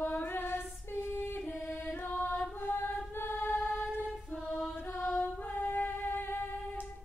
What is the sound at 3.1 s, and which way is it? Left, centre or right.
Choir, left.